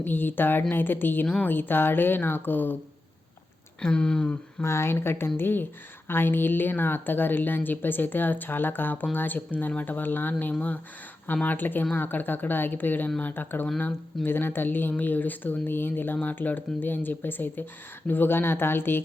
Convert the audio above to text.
ఈ తాడిని అయితే తీయను, ఈ తాడే నాకు మా ఆయన కట్టింది, ఆయన ఇల్లే నా అత్తగారి ఇల్లు అని చెప్పేసి అయితే చాలా కోపంగా చెప్తుంది అనమాట. వాళ్ళ నాన్నేమో ఆ మాటలకేమో అక్కడికక్కడ ఆగిపోయాడు అనమాట. అక్కడ ఉన్న మిథున తల్లి ఏమో ఏడుస్తూ ఉంది, ఏంది ఇలా మాట్లాడుతుంది అని చెప్పేసి అయితే, నువ్వుగా నా తాళి.